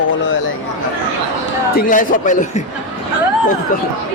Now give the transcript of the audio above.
เลยอะไรอย่างเงี้ยครับ ทิ้งไลฟ์สดไปเลย ผมก่อน